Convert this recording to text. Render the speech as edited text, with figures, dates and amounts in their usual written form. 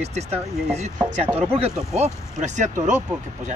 Este está, y se atoró porque topó, pero este se atoró porque pues ya.